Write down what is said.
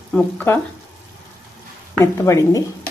ముక్క మెత్తబడింది.